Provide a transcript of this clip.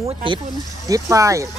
ติดป้าย